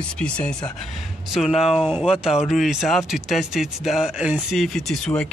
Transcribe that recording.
Speed sensor. So now what I'll do is I have to test it and see if it is working.